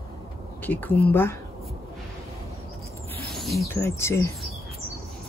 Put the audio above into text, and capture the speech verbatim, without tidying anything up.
Cucumber. Itu aja.